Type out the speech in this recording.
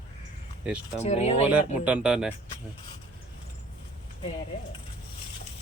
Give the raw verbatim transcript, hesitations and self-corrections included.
ഇഷ്ടം പോലെ മുട്ട തന്നെ. പേര്.